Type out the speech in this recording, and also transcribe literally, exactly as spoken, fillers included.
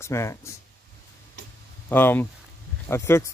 Max. Um, I fixed